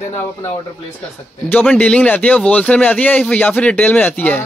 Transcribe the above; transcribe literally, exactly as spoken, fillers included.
Then आप अपना order place कर सकते हैं। जो अपनी डीलिंग रहती है वो होलसेल में रहती है या फिर रिटेल में रहती है?